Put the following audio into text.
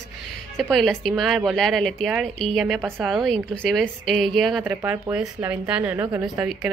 Se pueden lastimar, volar, aletear, y ya me ha pasado, inclusive llegan a trepar pues la ventana, ¿no? Que no